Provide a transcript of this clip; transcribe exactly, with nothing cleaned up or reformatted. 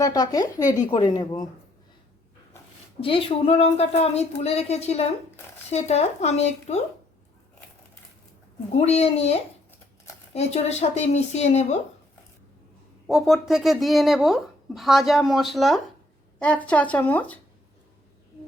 মশলাটাকে রেডি করে নেব। যে শুকনো লঙ্কাটা আমি তুলে রেখেছিলাম সেটা আমি একটু গুঁড়িয়ে নিয়ে এঁচোড়ের সাথে মিশিয়ে নেব। ওপর থেকে দিয়ে নেব ভাজা মশলা এক চা চামচ।